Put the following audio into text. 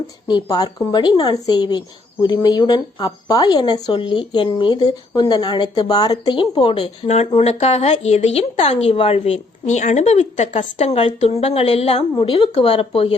நீ பார்க்கும்படி நான் செய்வேன். உரிமையுடன் அப்பா என சொல்லி என் மீது உந்தன் அனைத்து பாரத்தையும் போடு. நான் உனக்காக எதையும் தாங்கி வாழ்வேன். நீ அனுபவித்த கஷ்டங்கள் துன்பங்கள் எல்லாம் முடிவுக்கு வரப்போகிறது.